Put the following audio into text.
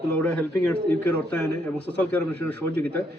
Kulaura helping hands ইউকের অর্থায়নে এবং সোশ্যাল কেয়ার মিশনের সহযোগিতায়।